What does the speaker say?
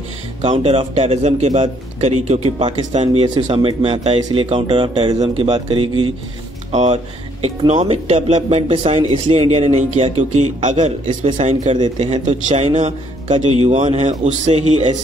Counter of terrorism की बात करी क्योंकि पाकिस्तान भी SCO summit में आता है, इसलिए counter of terrorism की बात करेगी। और इकोनॉमिक डेवलपमेंट पे साइन इसलिए इंडिया ने नहीं किया क्योंकि अगर इस पे साइन कर देते हैं तो चाइना का जो युआन है उससे ही।